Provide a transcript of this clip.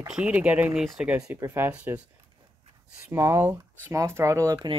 The key to getting these to go super fast is small, small throttle opening.